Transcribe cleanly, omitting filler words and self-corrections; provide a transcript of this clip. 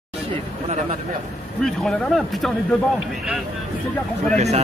Chier, on a la main de merde. Oui, tu la main, putain, on est devant. C'est bien qu'on Mais ça.